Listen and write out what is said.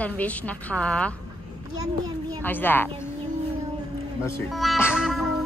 แซนด์วิชนะคะ Yum, yum, yum. How's that? Yum, yum, yum. Messy.